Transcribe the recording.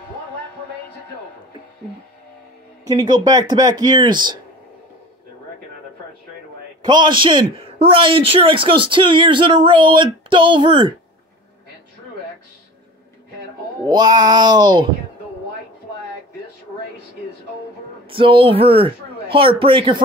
One lap remains at Dover. Can he go back-to-back years? They're wrecking on the front straightaway. Caution! Ryan Truex goes 2 years in a row at Dover. And Truex had Wow. The white flag. This race is over. It's over. Heartbreaker for